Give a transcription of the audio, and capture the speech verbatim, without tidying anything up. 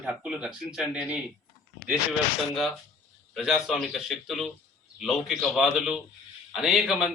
హక్కులు రక్షించండి అని దేశవ్యాప్తంగా ప్రజాస్వామిక శక్తులు, లౌకికవాదులు అనేక మంది.